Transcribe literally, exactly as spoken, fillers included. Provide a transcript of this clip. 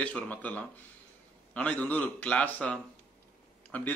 Taste வரும் மற்றெல்லாம். ஆனால் இது வந்து ஒரு கிளாஸாக அப்படி.